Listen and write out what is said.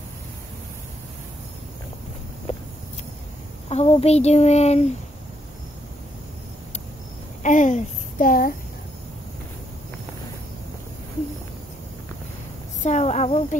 I will be doing stuff. So I will be